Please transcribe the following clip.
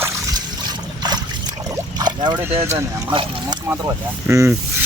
എല്ലാവിടെ ഇതേ തന്നെ, നമുക്ക് മാത്രമല്ല.